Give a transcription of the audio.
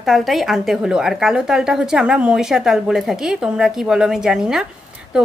তালটাই আনতে হলো। আর কালো তালটা হচ্ছে আমরা মহিষা তাল বলে থাকি, তোমরা কি বলো আমি জানি না। তো।